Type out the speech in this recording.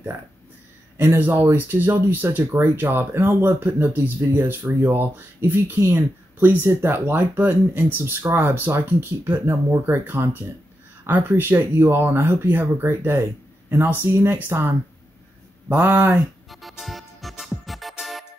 That. And as always, because y'all do such a great job, and I love putting up these videos for you all, if you can, please hit that like button and subscribe so I can keep putting up more great content. I appreciate you all, and I hope you have a great day. And I'll see you next time. Bye.